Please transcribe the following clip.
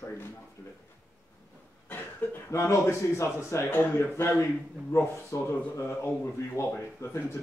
Trailing after it. Now I know this is, as I say, only a very rough sort of overview of it. The thing to